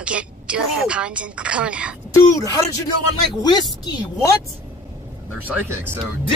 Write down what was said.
Get do a content Kona. Dude, how did you know I like whiskey? What? They're psychic, so.